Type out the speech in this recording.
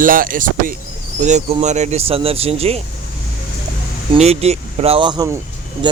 జిల్లా ఎస్పీ ఉదయ్ కుమార్ రెడ్డి సందర్శించి నీటి ప్రవాహం.